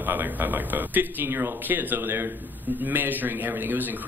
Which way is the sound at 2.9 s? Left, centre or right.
Right.